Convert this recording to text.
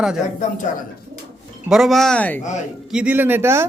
একদম 4000। বড় ভাই, কি দিলেন এটা?